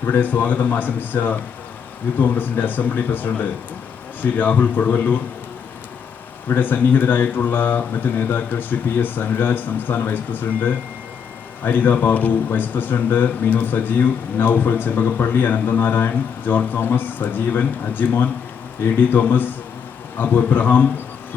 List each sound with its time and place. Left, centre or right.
0.0 s speech: left
6.5 s speech: left